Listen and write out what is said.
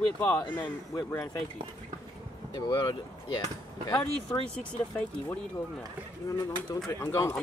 Whip bar and then whip round fakie. Yeah, but where would I do, yeah. Okay. How do you 360 to fakie? What are you talking about? No, no, no, I'm doing three. I'm going.